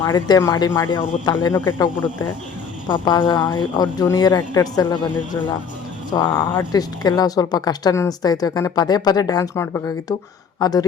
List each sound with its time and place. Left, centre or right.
0.0 s speech: centre
6.1 s speech: centre